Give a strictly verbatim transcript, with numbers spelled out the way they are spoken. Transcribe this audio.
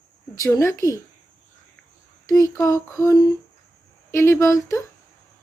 জোনাকি, তুই কখন এলি বলতো?